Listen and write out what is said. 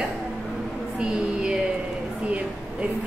Si el